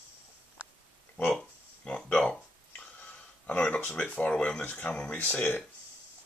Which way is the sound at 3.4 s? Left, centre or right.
Left.